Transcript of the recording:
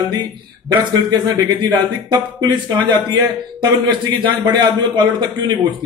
दी, drugs खरीद के इसने डकैती डाल दी, तब पुलिस कहां जाती है? तब इन्वेस्टिगेशन जांच बड़े आदमी के कॉलर तक क्यों नहीं पहुंचती?